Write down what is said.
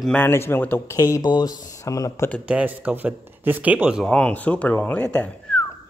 Management with the cables. I'm gonna put the desk over. This cable is long, super long. Look at that.